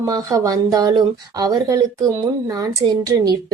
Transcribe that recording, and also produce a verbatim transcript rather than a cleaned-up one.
வந்தாலும் அவர்களுக்கு முன் நான் சென்று நிற்பேன்.